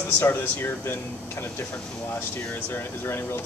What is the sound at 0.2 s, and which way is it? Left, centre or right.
Speech, left.